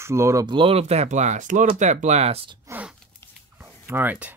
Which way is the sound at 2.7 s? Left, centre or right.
Right.